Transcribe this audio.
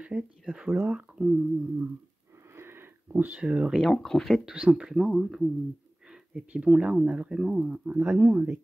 En fait, il va falloir qu'on se réancre, en fait, tout simplement. Hein, et puis bon, là, on a vraiment un dragon avec